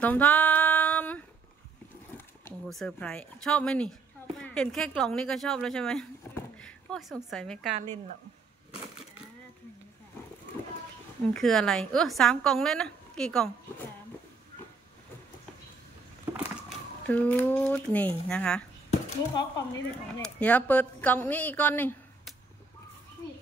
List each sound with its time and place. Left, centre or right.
0.0 s music: centre
2.1 s a woman's voice: centre
11.3 s a woman's voice: centre
17.1 s a woman's voice: centre